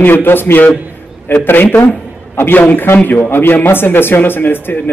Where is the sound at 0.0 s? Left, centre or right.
Left.